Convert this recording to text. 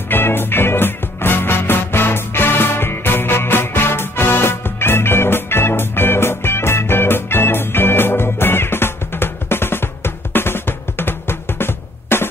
(no speech)